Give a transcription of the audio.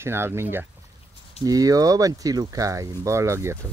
Csináld mindjárt. Jó van, cilukáim, ballagjatok.